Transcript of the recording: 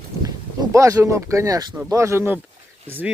Ну, бажано б, звісно, бажано б, звісно.